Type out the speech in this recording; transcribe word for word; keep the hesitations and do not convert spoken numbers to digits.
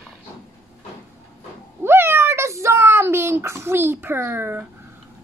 Where are the zombie and creeper?